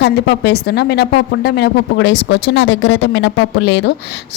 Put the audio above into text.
కందిపప్పు వేస్తున్నా. మినపప్పు ఉంటే మినపప్పు కూడా వేసుకోవచ్చు. నా దగ్గర అయితే మినపప్పు లేదు.